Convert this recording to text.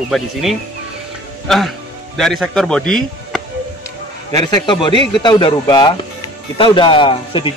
Rubah di sini. Dari sektor body kita udah rubah. Kita udah sedikit.